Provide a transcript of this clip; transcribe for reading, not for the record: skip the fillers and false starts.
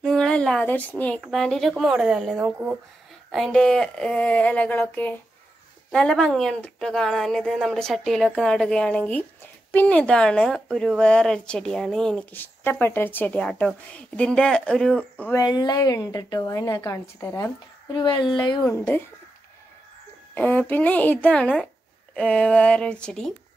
നീളമല്ലാതെ ഒരു സ്നേക്ക് പ്ലാന്റിന്റെ ഒക്കെ മോഡലല്ലേ. നോക്കൂ, അതിന്റെ ഇലകളൊക്കെ നല്ല ഭംഗിയാണ് കേട്ടോ കാണാൻ. ഇത് നമ്മുടെ ചട്ടിയിലൊക്കെ നടുകയാണെങ്കിൽ. പിന്നെ ഇതാണ് ഒരു വേറൊരു ചെടിയാണ്, എനിക്കിഷ്ടപ്പെട്ടൊരു ചെടിയാട്ടോ. ഇതിന്റെ ഒരു വെള്ളയുണ്ട് കേട്ടോ, അതിനെ കാണിച്ചു തരാം. ഒരു വെള്ളയും ഉണ്ട്. പിന്നെ ഇതാണ് വേറൊരു ചെടി.